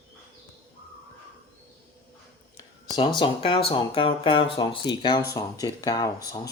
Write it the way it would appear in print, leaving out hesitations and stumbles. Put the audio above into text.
229 299 249 279 2